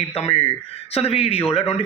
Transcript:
Tamil. So இந்த வீடியோவில் 24.